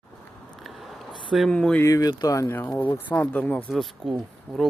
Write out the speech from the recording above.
Всім мої вітання. Олександр на зв'язку.